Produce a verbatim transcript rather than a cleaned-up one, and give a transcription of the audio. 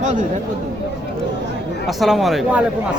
আসসালামু আলাইকুম। ওয়ালাইকুম।